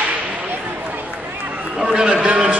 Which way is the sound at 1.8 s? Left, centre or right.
Centre.